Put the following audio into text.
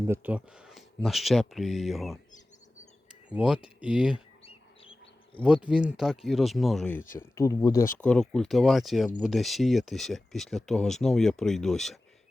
Нібито нащеплює його. От він так і розмножується. Тут буде скоро культивація, буде сіятися, після того знову я пройдуся.